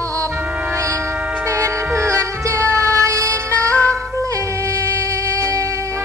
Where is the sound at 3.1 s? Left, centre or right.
Right.